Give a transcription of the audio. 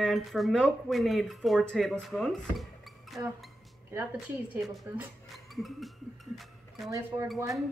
And for milk, we need 4 tablespoons. Oh, get out the cheese tablespoons. Can only afford one.